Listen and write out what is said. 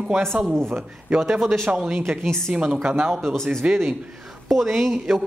Com essa luva. Eu até vou deixar um link aqui em cima no canal para vocês verem. Porém, eu